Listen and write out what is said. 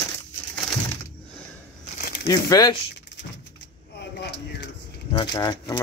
You fish? Not in years. Okay.